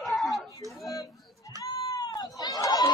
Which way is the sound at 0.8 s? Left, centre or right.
Left.